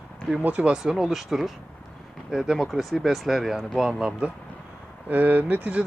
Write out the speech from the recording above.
Bir motivasyon oluşturur. Demokrasiyi besler yani bu anlamda. Neticede.